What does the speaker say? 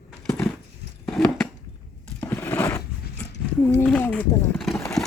มีแห้งอยู่ตลอด